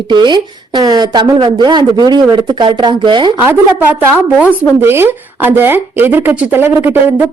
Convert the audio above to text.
தமிழ் வந்து அந்த வீடியோ எடுத்து காட்டுறாங்க. அதுல பார்த்தா போஸ் வந்து அந்த எதிர்கட்சி தலைவர்கிட்ட இருந்து